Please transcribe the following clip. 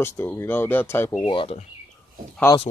Crystal, you know, that type of water. House.